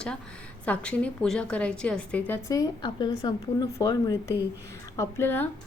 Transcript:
साक्षीने पूजा करायची असते, त्याचे आपल्याला संपूर्ण फळ मिळते. आपल्याला.